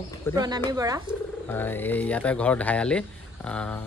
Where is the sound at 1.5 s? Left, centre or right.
Centre.